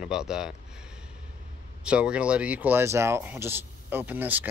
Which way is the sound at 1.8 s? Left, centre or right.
Centre.